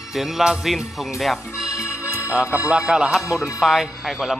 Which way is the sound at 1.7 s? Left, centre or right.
Left.